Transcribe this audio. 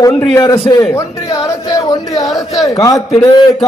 ஒன்றிய அரசு, ஒன்றிய அரசு, ஒன்றிய அரசு, காத்திடு.